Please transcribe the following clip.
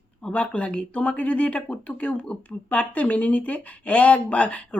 অবাক লাগে। তোমাকে যদি এটা করতো কেউ পারতে মেনে নিতে? একবার।